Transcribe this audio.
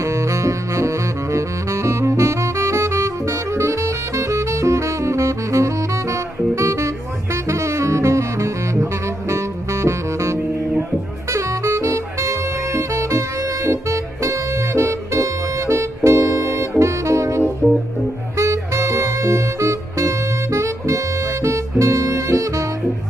(no speech)